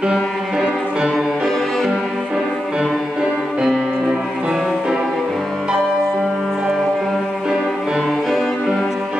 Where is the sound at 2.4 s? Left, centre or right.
Centre.